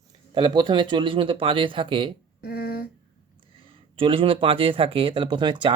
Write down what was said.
তাহলে প্রথমে 40 গুণিত 5 যদি থাকে, 40 গুণিত 5 যদি থাকে, তাহলে প্রথমে 4।